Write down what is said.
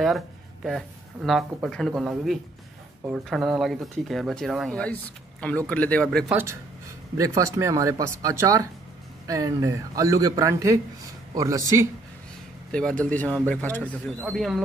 यार क्या है, नाक के ऊपर ठंड कौन लगेगी, और ठंड ना लगी तो ठीक है यार, बचे रहा। गाइस हम लोग कर लेते हैं ब्रेकफास्ट। ब्रेकफास्ट में हमारे पास अचार एंड आलू के परांठे और लस्सी। तो एक बार जल्दी से हम ब्रेकफास्ट करके फ्री हो जाते हैं। अभी हम।